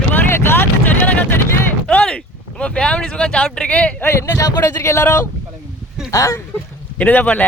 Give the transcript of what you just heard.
பாருங்க, காத்து சரியான காத்து அடிக்கு. நம்ம ஃபேமிலி சுகம் சாப்பிட்டு இருக்கு. என்ன சாப்பாடு வச்சிருக்கேன் எல்லாரும்? என்ன சாப்பாடுல?